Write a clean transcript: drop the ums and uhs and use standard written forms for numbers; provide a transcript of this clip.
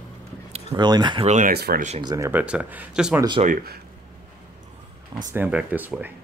Really, really nice furnishings in here, but just wanted to show you. I'll stand back this way.